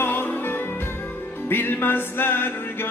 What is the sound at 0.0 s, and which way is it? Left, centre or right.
Music, left.